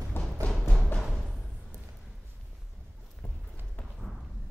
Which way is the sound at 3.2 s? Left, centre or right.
Left.